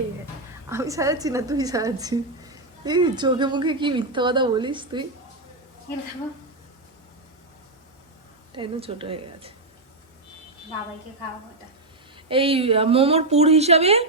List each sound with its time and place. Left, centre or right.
0.7 s a woman's voice: centre
8.5 s a woman's voice: centre
12.1 s a woman's voice: centre